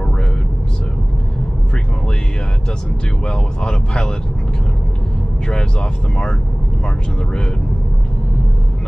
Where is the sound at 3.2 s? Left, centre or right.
Centre.